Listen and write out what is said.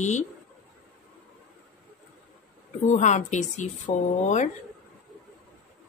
2 half DC 4.